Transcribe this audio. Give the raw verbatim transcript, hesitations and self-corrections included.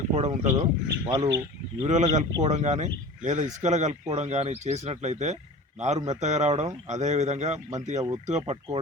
కలుపుకోవడం ఉంటుందో వాళ్ళు యూరియాలో కలుపుకోవడం కానీ లేదా ఇసుకలో కలుపుకోవడం కానీ చేసినట్లయితే నారు మెత్తగా రావడం, అదేవిధంగా మంచిగా ఒత్తుగా పట్టుకోవడం.